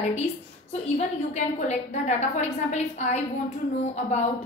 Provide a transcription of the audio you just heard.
So even you can collect the data. For example, if I want to know about